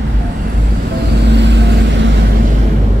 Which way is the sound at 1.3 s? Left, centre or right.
Right.